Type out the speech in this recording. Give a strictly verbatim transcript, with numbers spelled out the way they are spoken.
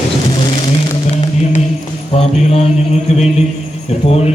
മറിയമേ, തമ്പുരാന്റെയമ്മേ, പാപികളായ ഞങ്ങൾക്ക് വേണ്ടി എപ്പോഴും.